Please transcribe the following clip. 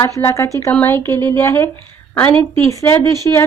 5 लाखाची कमाई केलेली आहे आणि तिसऱ्या दिवशी या.